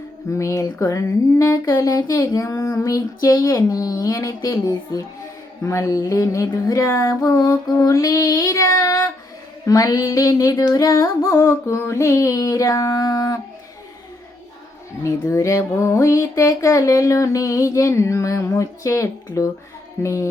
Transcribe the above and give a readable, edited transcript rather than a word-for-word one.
మేల్కొన్న కల జగము మిథ్యయని అని తెలిసి మళ్ళీ నిదురబోకులేరా, మళ్ళీ నిదురబోకులేరా. నిదురబోయితే కలలు నీ జన్మ ముచ్చట్లు నీ.